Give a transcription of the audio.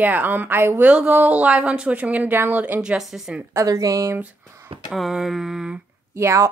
Yeah, I will go live on Twitch. I'm gonna download Injustice and other games. Yeah,